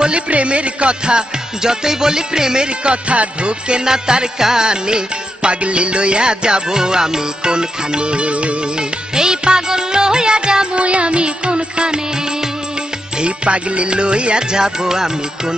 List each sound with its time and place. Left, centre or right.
0.3 s music: right
1.0 s music: right
3.8 s music: right
6.7 s music: right
8.7 s music: right
10.8 s music: right
13.5 s music: right